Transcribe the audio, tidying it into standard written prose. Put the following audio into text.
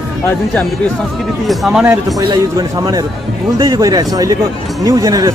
जुन चाहिँ हाम्रो यो संस्कृति, यो सामानहरू छ, पहिला युज गर्ने सामानहरू भुल्दै गइरहेको छ अहिलेको न्यू जेनेरेसन।